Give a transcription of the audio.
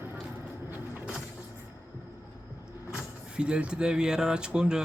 Fidelity'de VRR açık olunca.